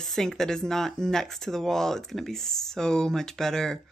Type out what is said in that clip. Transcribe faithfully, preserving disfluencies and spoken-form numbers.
Sink that is not next to the wall. It's gonna be so much better.